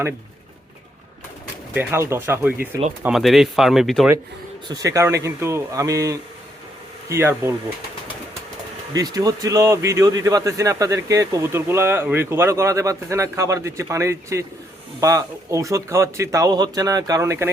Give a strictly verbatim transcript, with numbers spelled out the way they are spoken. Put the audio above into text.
মানে বেহাল দশা হয়ে গেছিল আমাদের এই ফার্মের ভিতরে। সো সে কারণে কিন্তু আমি কি আর বলবো, বৃষ্টি হচ্ছিল, ভিডিও দিতে পারতেছি না আপনাদেরকে, কবুতরগুলা রিকভারও করাতে পারতেছি না, খাবার দিচ্ছি, পানি দিচ্ছি বা ঔষধ খাওয়াচ্ছি, তাও হচ্ছে না, কারণ এখানে।